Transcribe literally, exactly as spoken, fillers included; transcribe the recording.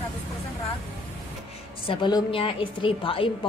Sebelumnya, istri Baim.